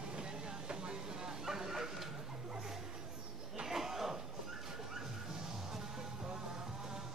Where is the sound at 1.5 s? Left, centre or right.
Centre.